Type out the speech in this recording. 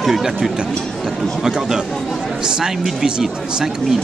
Que là, tu as tout, t'as tout. Regarde, 5000 visites, 5000.